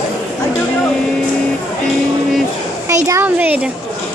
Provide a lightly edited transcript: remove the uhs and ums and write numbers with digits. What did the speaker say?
I don't know. Hey, David.